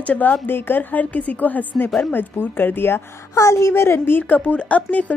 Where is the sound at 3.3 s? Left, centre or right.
Left.